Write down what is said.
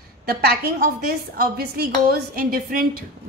The packing of this obviously goes in different